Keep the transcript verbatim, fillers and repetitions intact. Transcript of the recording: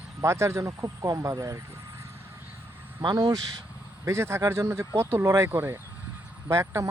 বাঁচার জন্য খুব কম ভাবে আর কি। মানুষ বেঁচে থাকার জন্য যে কত লড়াই করে বা একটা।